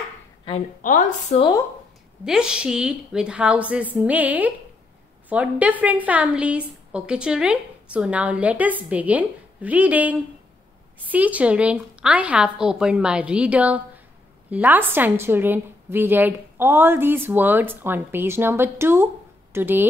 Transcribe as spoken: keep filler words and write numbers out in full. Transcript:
And also this sheet with houses made for different families. Okay children, so now let us begin reading. See children, I have opened my reader. Last time children, we read all these words on page number two. Today